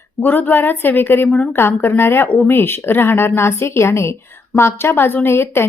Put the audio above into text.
गुरुद्वारात सेवेकरी म्हणून काम करणाऱ्या उमेश, राहणार नाशिक, याने मागच्या बाजूने येत.